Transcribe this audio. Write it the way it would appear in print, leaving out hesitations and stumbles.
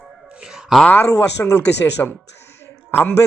6 വർഷങ്ങൾക്ക് ശേഷം.